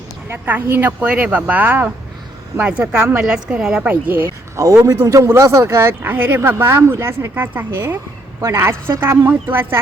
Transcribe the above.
मला काही नकोय रे बाबा, माझं काम मलाच करायला पाहिजे. अहो, मी तुमच्या मुलासारखा आहे. आहे रे बाबा, मुलासारखाच आहे, पण आजचं काम महत्त्वाचं.